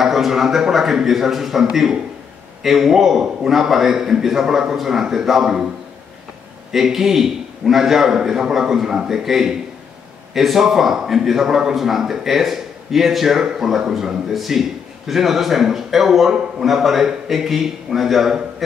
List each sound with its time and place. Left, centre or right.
0.0 s a man's voice: centre
6.7 s a man's voice: centre